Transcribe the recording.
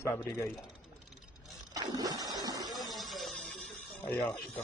Essa briga aí. Aí, ó, Chitão.